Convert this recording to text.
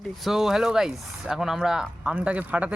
So hello guys, এখন আমরা আমটাকে ফাটাতে।